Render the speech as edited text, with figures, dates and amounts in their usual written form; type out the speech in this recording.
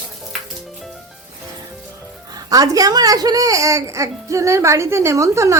আজকে আমার আসলে একজনের বাড়িতে নেমন্তন্ন।